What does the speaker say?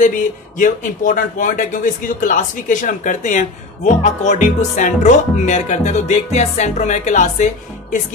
भी ये important point है, क्योंकि इसकी जो क्लासिफिकेशन हम करते हैं वो according to centromere करते हैं। तो देखते हैं सेंट्रोमेयर के लिहाज से इसकी।